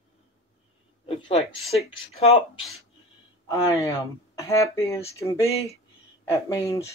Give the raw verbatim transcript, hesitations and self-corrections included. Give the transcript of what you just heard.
Looks like six cups. I am happy as can be. That means